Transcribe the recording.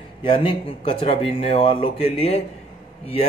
यानी कचरा बीनने वालों के लिए। यह।